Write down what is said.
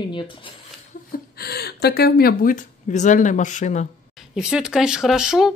Нет. Такая у меня будет вязальная машина. И все это, конечно, хорошо.